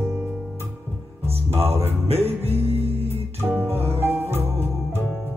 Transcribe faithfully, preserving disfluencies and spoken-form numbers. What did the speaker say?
Smile and maybe tomorrow.